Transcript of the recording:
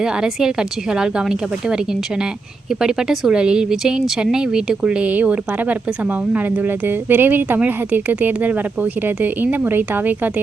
அரசியல் கட்சிகளால் கவனிக்கப்பட்டு வருகின்றன. இப்படிப்பட்ட சூழலில் விஜயின் சென்னை வீட்டுக்குள்ளேயே ஒரு பரபரப்பு சம்பவம் நடந்துள்ளது. விரைவில் தமிழகத்திற்கு தேர்தல் வரப்போகிறது. இந்த முறை தவெக.